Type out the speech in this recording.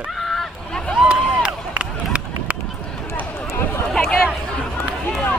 Can't get it.